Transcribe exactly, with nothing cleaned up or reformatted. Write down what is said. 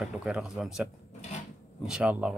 Rek da koy raxas ba mu set, incha Allah.